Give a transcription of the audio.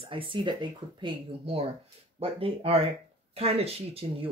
I see that they could pay you more, but they are kind of cheating you.